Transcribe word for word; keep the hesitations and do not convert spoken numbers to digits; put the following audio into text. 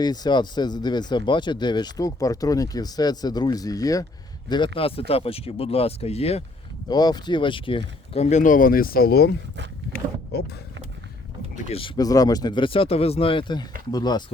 шістдесят, все дивіться, бачить, дев'ять штук, парктроніки, все це, друзі, є. дев'ятнадцять тапочки, будь ласка, є. У автівочки комбінований салон. Оп. Такі ж безрамочні дверцята, ви знаєте. Будь ласка.